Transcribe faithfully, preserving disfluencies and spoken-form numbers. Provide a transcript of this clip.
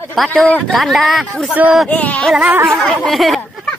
Pato, kanda, urso, oh lana.